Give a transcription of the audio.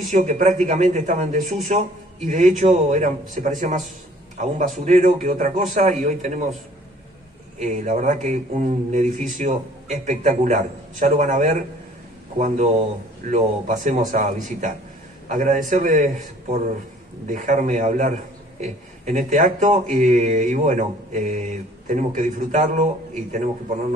Que prácticamente estaba en desuso y de hecho se parecía más a un basurero que otra cosa, y hoy tenemos la verdad que un edificio espectacular. Ya lo van a ver cuando lo pasemos a visitar. Agradecerles por dejarme hablar en este acto y bueno, tenemos que disfrutarlo y tenemos que ponernos